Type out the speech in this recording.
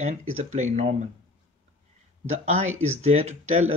N is the plane normal. The eye is there to tell